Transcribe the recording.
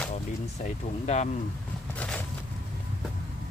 เอาดินใส่ถุงดำ